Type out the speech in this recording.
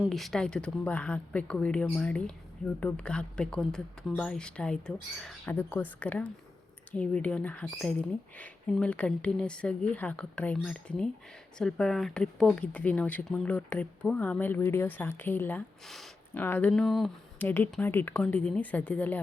ನಂಗೆ ಇಷ್ಟ ಆಯಿತು ತುಂಬ, ಹಾಕಬೇಕು ವೀಡಿಯೋ ಮಾಡಿ ಯೂಟ್ಯೂಬ್ಗೆ ಹಾಕಬೇಕು ಅಂತ ತುಂಬ ಇಷ್ಟ ಆಯಿತು. ಅದಕ್ಕೋಸ್ಕರ ಈ ವಿಡಿಯೋನ ಹಾಕ್ತಾಯಿದ್ದೀನಿ. ಇನ್ಮೇಲೆ ಕಂಟಿನ್ಯೂಸ್ಸಾಗಿ ಹಾಕೋಕ್ಕೆ ಟ್ರೈ ಮಾಡ್ತೀನಿ. ಸ್ವಲ್ಪ ಟ್ರಿಪ್ ಹೋಗಿದ್ವಿ ನಾವು, ಚಿಕ್ಕಮಗಳೂರು ಟ್ರಿಪ್ಪು. ಆಮೇಲೆ ವೀಡಿಯೋಸ್ ಹಾಕೇ ಇಲ್ಲ. ಅದನ್ನು ಎಡಿಟ್ ಮಾಡಿ ಇಟ್ಕೊಂಡಿದ್ದೀನಿ, ಸದ್ಯದಲ್ಲೇ.